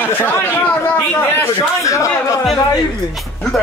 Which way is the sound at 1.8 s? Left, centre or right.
Left.